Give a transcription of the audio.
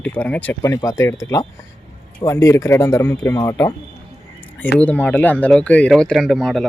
பாருங்கள், செக் பண்ணி பார்த்தே எடுத்துக்கலாம். வண்டி இருக்கிற இடம் தருமபுரி மாவட்டம். 20 மாடல், அந்தளவுக்கு 22 மாடல்.